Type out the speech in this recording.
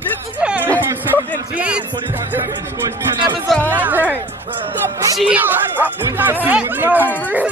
This is her. The jeans. Amazon. Right. She. No, really.